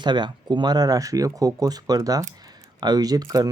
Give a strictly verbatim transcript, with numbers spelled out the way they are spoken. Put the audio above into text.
कुमार राष्ट्रीय खो खो स्पर्धा आयोजित करण्यात.